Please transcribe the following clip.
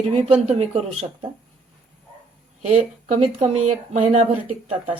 हिरवी पण तुम्ही करू शकता. हे कमीत कमी एक महिनाभर टिकतात.